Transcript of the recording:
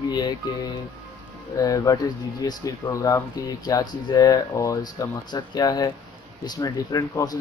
भी है कि what is DigiSkill program की ये क्या चीज़ है और इसका मकसद क्या है। इसमें डिफरेंट कोर्सेज।